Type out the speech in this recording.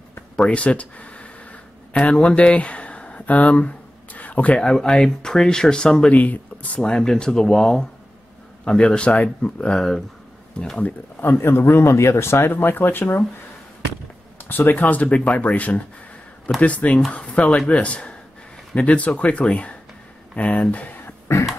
brace it. And one day, okay, I'm pretty sure somebody slammed into the wall on the other side, you know, in the room on the other side of my collection room. So they caused a big vibration, but this thing fell like this, and it did so quickly, and